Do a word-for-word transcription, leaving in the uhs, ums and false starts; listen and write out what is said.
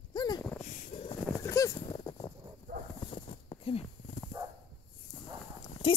Luna. Kiss. Come here.